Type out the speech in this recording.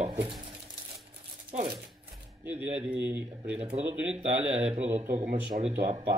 Vabbè, io direi di aprire. Prodotto in Italia è prodotto come al solito a